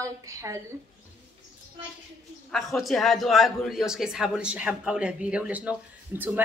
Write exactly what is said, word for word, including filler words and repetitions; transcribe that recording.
كحل. اخوتي هادو غاقولوا لي واش كيسحابوني شي حمقى ولا هبيله ولا شنو نتوما.